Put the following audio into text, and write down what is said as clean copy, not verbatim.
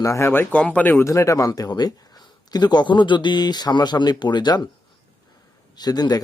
না। হ্যাঁ ভাই, কোম্পানির অধীনে এটা মানতে হবে, কিন্তু কখনো যদি সামনাসামনি পড়ে যান সেদিন দেখা।